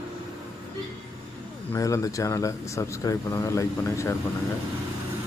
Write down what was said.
மேலும் இந்த சேனலை சப்ஸ்கிரைப் பண்ணுங்கள், லைக் பண்ணுங்கள், ஷேர் பண்ணுங்கள்.